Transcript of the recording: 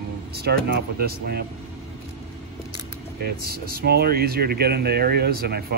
Starting off with this lamp. It's smaller, easier to get into areas, and I